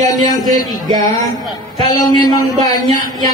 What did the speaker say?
Yang ketiga, kalau memang banyak yang